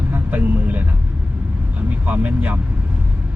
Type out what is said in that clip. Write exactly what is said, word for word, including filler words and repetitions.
ค่อนข้างตึงมือเลยครับ แล้วมีความแม่นยำ